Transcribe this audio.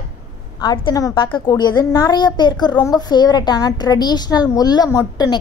அடுத்து நம்ம பார்க்கக்கூடியது நிறைய பேருக்கு ரொம்ப ஃபேவரட்டான ட்ரெடிஷ்னல் முல்லை மொட்டு.